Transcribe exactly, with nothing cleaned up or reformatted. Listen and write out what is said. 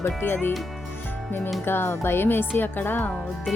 కాబట్టి అది మేము ఇంకా భయం వేసి అక్కడ వద్దు.